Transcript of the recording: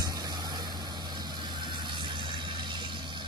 (no speech)